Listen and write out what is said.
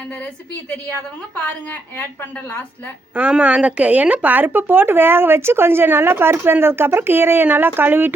அந்த ரெசிபி தெரியாதவங்க பாருங்க, ஆட் பண்ற லாஸ்ட்ல. ஆமாம், அந்த என்ன பருப்பு போட்டு வேக வச்சு கொஞ்சம் நல்லா பருப்பு வெந்ததுக்கப்புறம் கீரையை நல்லா கழுவிட்டு.